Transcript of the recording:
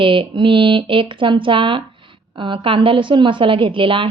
मी 1 चमचा कांदा लसूण मसाला घेतलेला आहे.